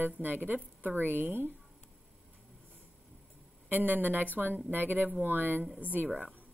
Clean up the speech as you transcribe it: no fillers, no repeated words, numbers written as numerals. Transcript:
Negative 3. And then the next one, negative 1, 0.